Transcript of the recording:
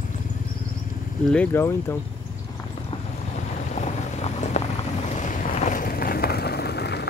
Legal, então.